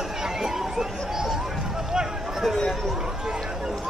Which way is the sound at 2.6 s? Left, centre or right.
Centre.